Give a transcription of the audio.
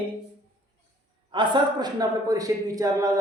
असाच प्रश्न आपल्या परीक्षेत विचारला.